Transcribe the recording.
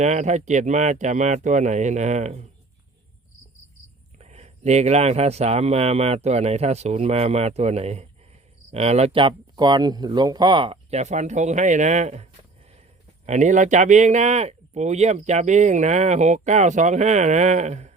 นะ ถ้า7มาจะมาตัวไหนนะฮะ เลขล่างถ้า3มามาตัวไหน ถ้า0มามาตัวไหน เราจับก่อนหลวงพ่อจะฟันธงให้นะ อันนี้เราจับเองนะ ปู่เยี่ยมจับเองนะ6925นะ